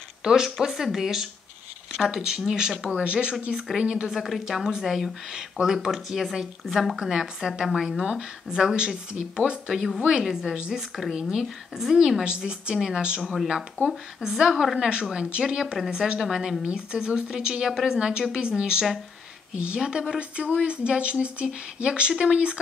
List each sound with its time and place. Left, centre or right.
0.2 s a woman's voice: centre
3.9 s speech: centre
4.6 s a woman's voice: centre
7.0 s a woman's voice: centre
9.8 s a woman's voice: centre
13.2 s a woman's voice: centre; by 22.6 s right